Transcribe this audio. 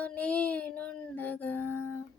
నేనుండగా.